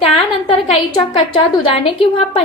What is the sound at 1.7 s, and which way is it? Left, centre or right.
Speech, left.